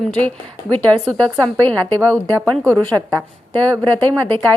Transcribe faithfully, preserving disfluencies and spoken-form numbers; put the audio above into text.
तुमचे विठ्ठल सुतक संपेल ना तेव्हा उद्यापन करू शकता. तर व्रतेमध्ये काय?